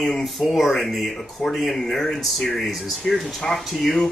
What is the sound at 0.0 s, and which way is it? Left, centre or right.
Speech, centre.